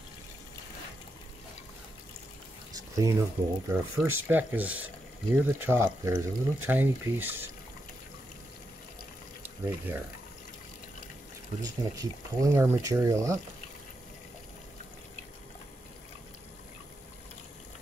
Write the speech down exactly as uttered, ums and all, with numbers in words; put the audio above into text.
It's clean of gold. Our first speck is near the top. There's a little tiny piece right there. We're just gonna keep pulling our material up.